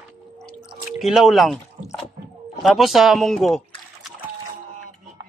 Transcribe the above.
Kilaw lang. Tapos sa munggo.